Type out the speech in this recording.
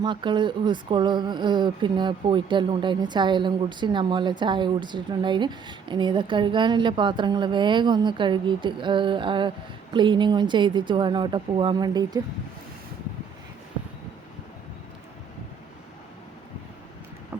മക്കൾ സ്കൂളിൽ പിന്നെ പോയിട്ടെല്ലാം ഉണ്ടായിന്. ചായയെല്ലാം കുടിച്ച് നമ്മളെ ചായ കുടിച്ചിട്ടുണ്ടായിന്. ഇനി ഇതൊക്കെ കഴുകാനുള്ള പാത്രങ്ങൾ വേഗം ഒന്ന് കഴുകിയിട്ട് ക്ലീനിങ്ങും ചെയ്തിട്ട് വേണം കേട്ടോ പോകാൻ വേണ്ടിയിട്ട്.